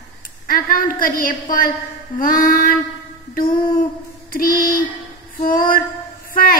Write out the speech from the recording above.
આ કાઉન્ટ કરીએ. Apple 1, 2, 3, 4, 5.